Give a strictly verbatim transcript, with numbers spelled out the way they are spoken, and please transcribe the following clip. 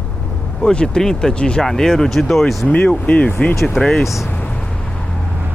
Hoje, trinta de janeiro de dois mil e vinte e três.